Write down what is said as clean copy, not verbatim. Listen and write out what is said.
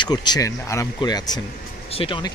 করছেন, আরাম করে আছেন। সো এটা অনেক।